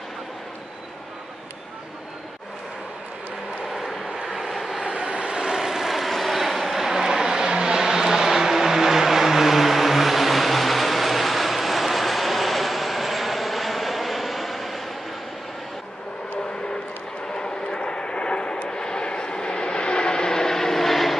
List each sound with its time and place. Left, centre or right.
3.6 s vehicle: centre
4.8 s vehicle: centre
17.4 s vehicle: centre